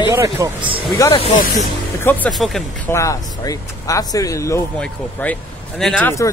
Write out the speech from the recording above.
We got our cups. We got our cups. The cups are fucking class, right? I absolutely love my cup, right? And then afterwards.